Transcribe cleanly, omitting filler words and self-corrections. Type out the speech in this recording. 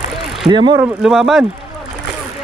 Hindi mo, lumaban.